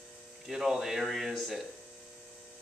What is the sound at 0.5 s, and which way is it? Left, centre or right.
Speech, centre.